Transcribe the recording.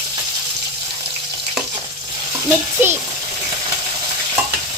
మిర్చి.